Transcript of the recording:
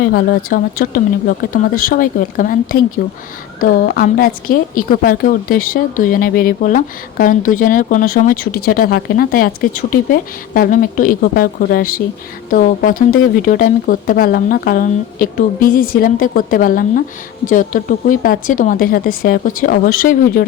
ভালো আছো। আমার ছোট্ট মিনি ব্লগে তোমাদের সবাইকে welcome and thank you. তো আমরা আজকে ইকো পার্কের উদ্দেশ্যে দুজনে বেরিয়ে পড়লাম, কারণ দুজনের কোনো সময় ছুটি ছাটা থাকে না, তাই আজকে ছুটি পেয়ে ভাবলাম একটু ইকো পার্ক ঘুরে আসি। তো প্রথম থেকে ভিডিওটা আমি করতে পারলাম না, কারণ একটু বিজি ছিলাম, তাই করতে পারলাম না। যতটুকুই পাচ্ছি তোমাদের সাথে শেয়ার করছি। অবশ্যই ভিডিওটা।